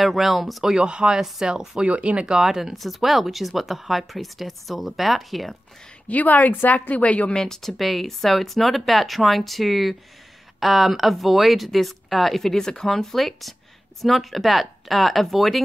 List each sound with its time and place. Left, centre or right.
0.0 s speech: centre
0.7 s speech: right
1.8 s speech: right
2.4 s speech: centre
6.0 s a woman's voice: left
7.3 s speech: centre
12.5 s speech: centre